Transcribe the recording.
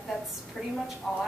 That's pretty much all.